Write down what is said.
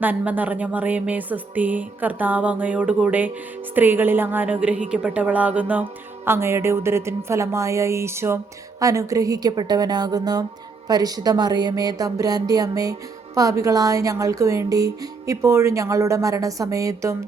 നന്മ നിറഞ്ഞ മറിയമേ സ്വസ്തി, കർത്താവ് അങ്ങയോടുകൂടെ സ്ത്രീകളിൽ അങ്ങ് അനുഗ്രഹിക്കപ്പെട്ടവളാകുന്നു. അങ്ങയുടെ ഉദരത്തിൻ ഫലമായ ഈശോ അനുഗ്രഹിക്കപ്പെട്ടവനാകുന്നു. പരിശുദ്ധ മറിയമേ, തമ്പുരാന്റെ അമ്മേ, പാപികളായ ഞങ്ങൾക്ക് വേണ്ടി ഇപ്പോഴും ഞങ്ങളുടെ മരണസമയത്തും.